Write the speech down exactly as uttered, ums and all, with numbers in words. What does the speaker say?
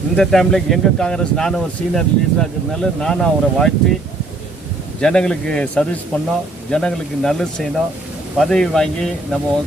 இந்த டைமில் எங்கள் காங்கிரஸ், நானும் ஒரு சீனியர் லீடராக இருக்கிறதுனால நானும் அவரை வாழ்த்தி ஜனங்களுக்கு சர்வீஸ் பண்ணோம், ஜனங்களுக்கு நல்லது செய்யணும். பதவி வாங்கி நம்ம.